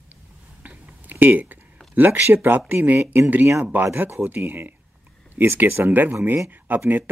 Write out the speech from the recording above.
1. लक्ष्य प्राप्ति में इंद्रियां बाधक होती हैं। इसके संदर्भ में अपने।